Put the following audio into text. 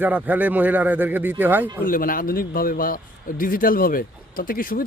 যারা ফেলে মহিলারা এদেরকে দিতে হয়। করলে মানে আধুনিকভাবে বা ডিজিটালভাবে, তাতে কি সুবিধা?